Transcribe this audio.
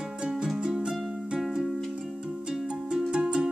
(no speech)